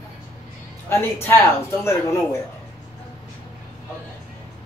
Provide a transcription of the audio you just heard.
I need towels. Don't let her go nowhere. Okay.